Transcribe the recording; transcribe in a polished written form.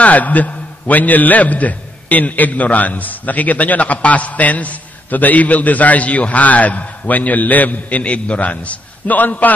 Had when you lived in ignorance. Nakikita nyo, naka-past tense, to the evil desires you had when you lived in ignorance. Noon pa,